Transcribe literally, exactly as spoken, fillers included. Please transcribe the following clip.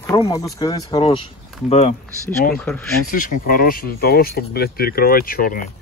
Хром, могу сказать, хорош. Да. Слишком он, хороший. Он слишком хороший для того, чтобы, блядь, перекрывать черный.